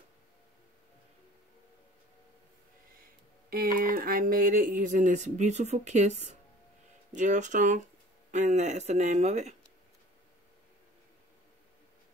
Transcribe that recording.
And I made it using this Beautiful Kiss Gel Strong, and that is the name of it.